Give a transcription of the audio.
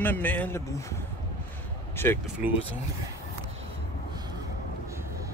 Malibu. Check the fluids on it.